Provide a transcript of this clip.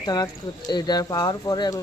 থানাত এটা পাওয়ার পরে আমি।